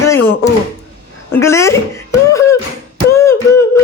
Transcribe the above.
Galing, oh. Oh. Ang galing!